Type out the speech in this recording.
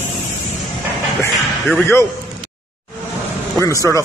Here we go. We're going to start off.